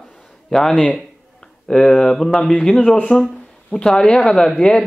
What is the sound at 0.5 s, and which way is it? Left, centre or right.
Speech, centre.